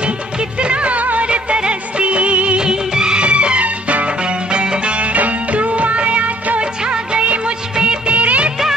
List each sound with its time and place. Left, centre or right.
0.6 s music: right
1.2 s music of bollywood: right
2.6 s music of bollywood: right
3.2 s music: right
4.2 s music: right
6.6 s music of bollywood: right
8.1 s music of bollywood: right